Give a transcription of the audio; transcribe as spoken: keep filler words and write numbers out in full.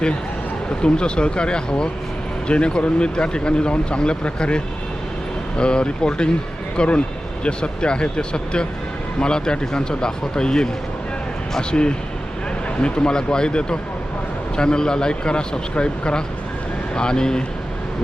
तर तुमचं सहकार्य हवं, जेणेकरून मी त्या ठिकाणी जाऊन चांगल्या प्रकारे रिपोर्टिंग करून जे सत्य आहे ते सत्य मला त्या ठिकाणचं दाखवता येईल, अशी मी तुम्हाला ग्वाही देतो. चॅनलला लाईक करा, सबस्क्राईब करा आणि.